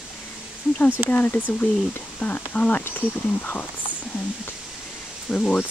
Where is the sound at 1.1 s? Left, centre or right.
Left.